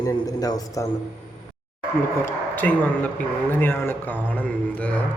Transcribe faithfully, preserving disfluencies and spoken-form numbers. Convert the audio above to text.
എങ്ങനെയുണ്ട് ഇതിന്റെ അവസ്ഥ എന്ന്. നമ്മൾ കുറച്ച് വന്നപ്പോൾ ഇങ്ങനെയാണ് കാണുന്നത്.